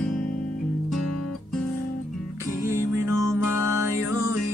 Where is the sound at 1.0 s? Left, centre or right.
Left.